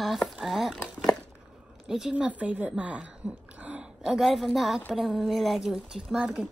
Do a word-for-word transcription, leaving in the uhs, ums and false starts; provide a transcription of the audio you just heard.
Half up. This is my favorite mask. I got it from the hospital and realized it was too small because.